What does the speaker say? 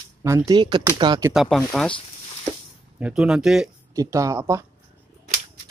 Nanti ketika kita pangkas, itu nanti kita apa?